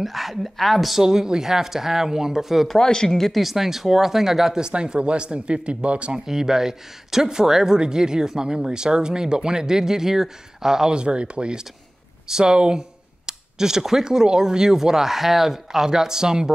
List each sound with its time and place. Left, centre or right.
0.0 s speech: centre
1.0 s speech: centre
2.8 s speech: centre
3.3 s speech: centre; by 6.1 s right
6.1 s speech: centre
11.0 s speech: right